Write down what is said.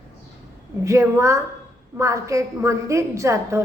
जेव्हा मार्केट मंदीत जातं.